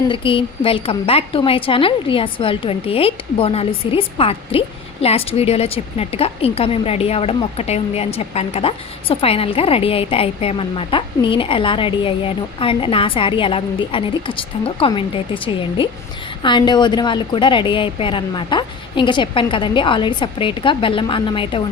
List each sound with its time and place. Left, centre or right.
0.1 s a woman's voice: left